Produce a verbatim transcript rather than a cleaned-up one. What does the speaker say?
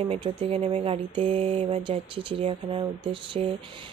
Metro থেকে নেমে গাড়িতে এবার যাচ্ছি চিড়িয়াখানার উদ্দেশ্যে।